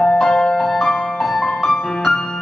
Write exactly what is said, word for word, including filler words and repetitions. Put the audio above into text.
(no speech)